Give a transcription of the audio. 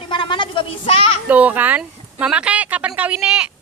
Di mana-mana juga bisa. Tuh kan. Mama kayak kapan kawinnya?